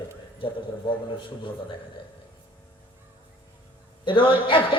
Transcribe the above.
যাতে করে বগলের শুভ্রতা দেখা যায়। এটা এখন।